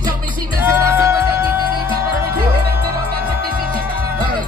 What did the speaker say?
Told me she miss it. I see what they did, they got her addicted. I did all that shit, this shit. Hey.